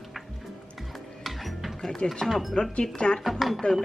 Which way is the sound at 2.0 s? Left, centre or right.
Left.